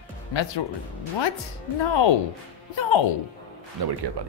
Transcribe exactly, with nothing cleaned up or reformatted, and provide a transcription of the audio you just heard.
Mets, what? No, no. Nobody cares about